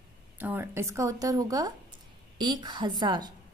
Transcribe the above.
और इसका उत्तर होगा 1000।